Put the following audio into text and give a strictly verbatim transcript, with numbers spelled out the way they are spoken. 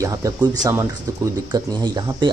यहाँ पे आप कोई भी सामान रख सकते हो, कोई दिक्कत नहीं है। यहाँ पे।